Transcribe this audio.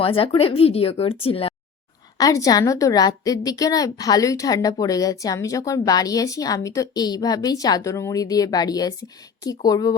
মজা করে ভিডিও করছিলাম। আর জানো তো, রাতের দিকে নয় ভালোই ঠান্ডা পড়ে গেছে। আমি যখন বাড়ি আসি, আমি তো এইভাবেই চাদর মুড়ি দিয়ে বাড়ি আসি। কি করবো?